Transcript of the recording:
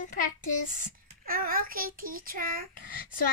Practice. Oh, okay, teacher. So.